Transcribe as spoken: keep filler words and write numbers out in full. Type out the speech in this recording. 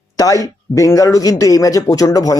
তাই বেঙ্গালুরু কিন্তু এই ম্যাচে প্রচণ্ড ভয়।